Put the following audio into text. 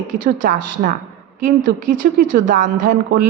কিছু চাস না, কিন্তু কিছু কিছু দান ধ্যান করলে।